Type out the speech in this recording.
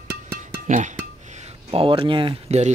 Nah, powernya dari